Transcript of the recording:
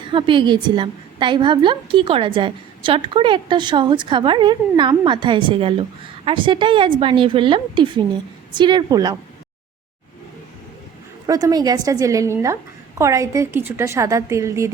হাঁপিয়ে গিয়েছিলাম। তাই ভাবলাম কি করা যায়, চট করে একটা সহজ খাবারের নাম মাথায় এসে গেল, আর সেটাই আজ বানিয়ে ফেললাম টিফিনে, চিড়ের পোলাও। প্রথমে গ্যাসটা জেলে নিলাম, কড়াইতে কিছুটা সাদা তেল দিয়ে।